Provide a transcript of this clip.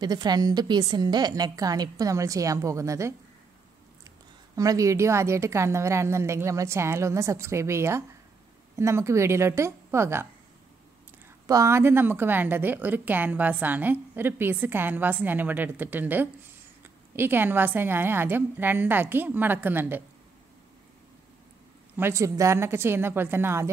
ഇത് ഫ്രണ്ട് പീസിന്റെ നെക്കാണ് ഇപ്പോൾ നമ്മൾ ചെയ്യാൻ പോകുന്നത്. നമ്മൾ വീഡിയോ ആദ്യമായിട്ട് കാണുന്നവരാണെന്നുണ്ടെങ്കിൽ നമ്മൾ ചാനലൊന്ന് സബ്സ്ക്രൈബ് ചെയ്യുക. നമുക്ക് വീഡിയോയിലോട്ട് പോകാം. അപ്പോൾ ആദ്യം നമുക്ക് വേണ്ടത് ഒരു ക്യാൻവാസാണ്. ഒരു പീസ് ക്യാൻവാസ് ഞാനിവിടെ എടുത്തിട്ടുണ്ട്. ഈ ക്യാൻവാസ് ഞാൻ ആദ്യം രണ്ടാക്കി മടക്കുന്നുണ്ട്. നമ്മൾ ചുരിദാറിനൊക്കെ ചെയ്യുന്ന പോലെ തന്നെ ആദ്യം